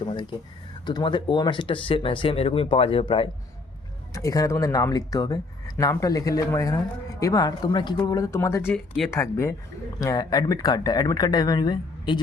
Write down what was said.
তোমাদেরকে। তো তোমাদের ওএমআর শিটটা সেম সেম এরকমই পাওয়া যাবে প্রায়। এখানে তোমাদের নাম লিখতে হবে, নামটা লিখে নিলে তোমার এখানে। এবার তোমরা কী করবে বলো তো, তোমাদের যে ইয়ে থাকবে অ্যাডমিট কার্ডটা এভাবে নেবে। এই যে।